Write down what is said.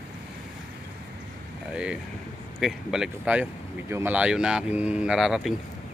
Ay, okay, balik na tayo. Medyo malayo na aking nararating.